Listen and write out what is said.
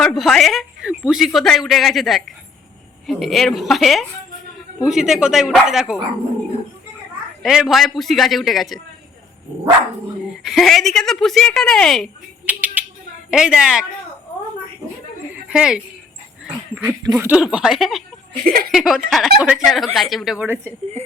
ওর ভয়ে পুষি কোথায় উঠে গেছে দেখ, এর ভয়ে পুষিতে কোথায় উঠেছে দেখো, এর ভয়ে পুষি গাছে উঠে গেছে। এদিকে তো পুষি এখানে, এই দেখ, হেই ভূতুর ভয়ে ও তাড়া করেছে আর ও গাছে উঠে পড়েছে।